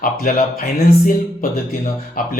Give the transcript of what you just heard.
आपल्याला फायनान्शियल पद्धतीनं आपल्या.